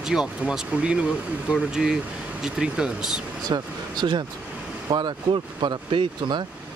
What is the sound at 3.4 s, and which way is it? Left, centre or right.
Speech, right.